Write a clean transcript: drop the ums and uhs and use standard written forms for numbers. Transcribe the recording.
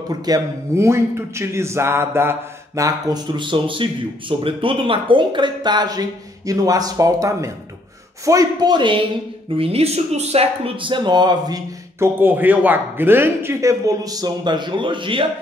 Porque é muito utilizada na construção civil, sobretudo na concretagem e no asfaltamento. Foi, porém, no início do século XIX que ocorreu a grande revolução da geologia.